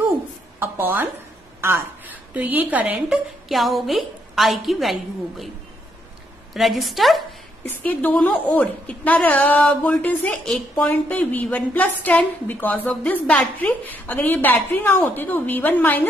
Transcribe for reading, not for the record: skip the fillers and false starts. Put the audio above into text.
2 upon R। तो ये current क्या हो गई, I की वैल्यू हो गई। रजिस्टर इसके दोनों ओर कितना वोल्टेज है, एक पॉइंट पे V1 plus 10 because of this battery। अगर ये बैटरी ना होती तो V1 minus